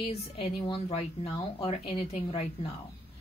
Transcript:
Anyone right now or anything right now.